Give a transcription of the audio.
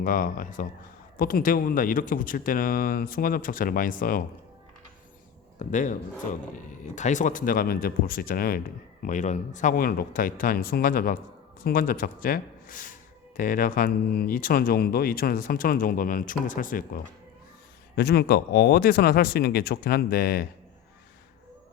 해서 보통 대부분 다 이렇게 붙일 때는 순간접착제를 많이 써요. 근데 다이소 같은 데 가면 이제 볼 수 있잖아요. 뭐 이런 401 록타이트 아니면 순간접착제 대략 한 2,000원 정도, 2,000원에서 3,000원 정도면 충분히 살 수 있고요. 요즘 그러니까 어디서나 살 수 있는 게 좋긴 한데.